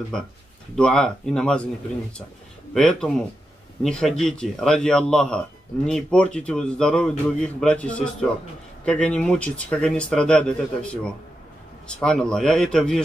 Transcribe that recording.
Дуа и намазы не примется. Поэтому не ходите ради Аллаха, не портите здоровье других братьев и сестер. Как они мучаются, как они страдают от этого всего. Субханаллах, я это вижу.